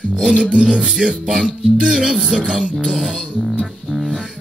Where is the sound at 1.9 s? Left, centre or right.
Centre.